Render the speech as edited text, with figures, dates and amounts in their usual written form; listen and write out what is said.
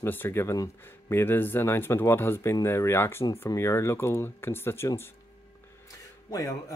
Mr. Givan made his announcement. What has been the reaction from your local constituents? Well,